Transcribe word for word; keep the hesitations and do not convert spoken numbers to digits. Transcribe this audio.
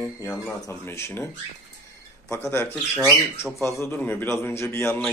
Yanına atalım eşini. Fakat erkek şu an çok fazla durmuyor. Biraz önce bir yanına